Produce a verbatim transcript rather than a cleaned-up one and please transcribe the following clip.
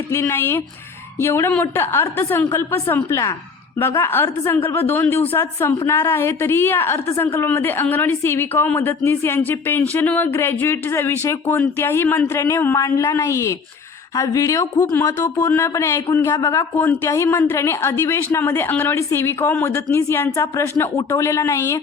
घेतली नाही. एवढं मोठं अर्थसंकल्प संपला. बघा, अर्थसंकल्प दोन दिवसात संपणार आहे, तरी या अर्थसंकल्पामध्ये अंगणवाडी सेविका व मदतनीस यांचे पेन्शन व ग्रॅज्युएटचा विषय कोणत्याही मंत्र्याने मांडला नाही आहे. हा व्हिडिओ खूप महत्त्वपूर्णपणे ऐकून घ्या. बघा, कोणत्याही मंत्र्याने अधिवेशनामध्ये अंगणवाडी सेविका व मदतनीस यांचा प्रश्न उठवलेला नाही.